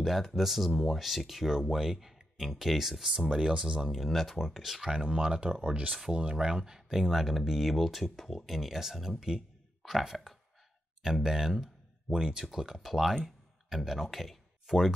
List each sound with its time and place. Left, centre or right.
0.0 s speech: centre
3.8 s speech: centre
4.9 s speech: centre